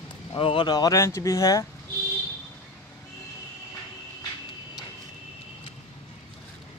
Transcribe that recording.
और ऑरेंज भी है।